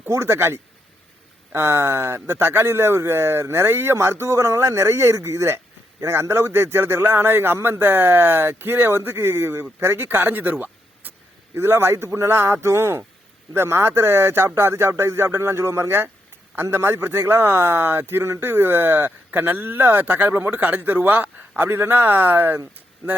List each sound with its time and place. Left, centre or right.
0.1 s speech: right
6.1 s speech: right
11.5 s speech: right
12.0 s speech: right
12.3 s speech: right
13.5 s speech: right